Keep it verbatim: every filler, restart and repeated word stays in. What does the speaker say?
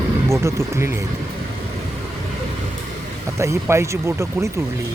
बोटं तुटलेली आहेत. आता ही पायची बोटं कुणी तोडली?